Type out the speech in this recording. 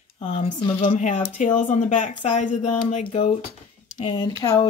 Some of them have tails on the back sides of them, like goat and cow.